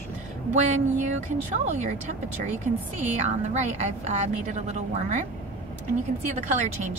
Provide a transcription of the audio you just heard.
When you control your temperature, you can see on the right I've made it a little warmer, and you can see the color change.